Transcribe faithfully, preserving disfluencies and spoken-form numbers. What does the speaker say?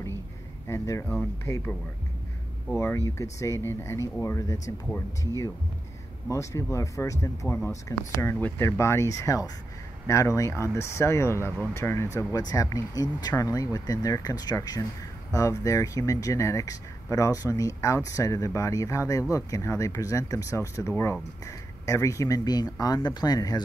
And their own paperwork. Or you could say it in any order that's important to you. Most people are first and foremost concerned with their body's health, not only on the cellular level in terms of what's happening internally within their construction of their human genetics, but also in the outside of their body of how they look and how they present themselves to the world. Every human being on the planet has